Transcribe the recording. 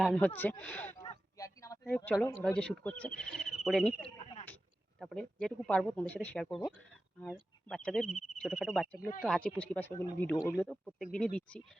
গান হচ্ছে। যাই হোক, চলো, ওরা যে শ্যুট করছে করে নিক, তারপরে যেটুকু পারবো তোমাদের সাথে শেয়ার করবো। আর বাচ্চাদের ছোটোখাটো বাচ্চাগুলোর তো আছে পুচকি পাচকিগুলো ভিডিও, ওগুলো তো প্রত্যেক দিনই দিচ্ছি।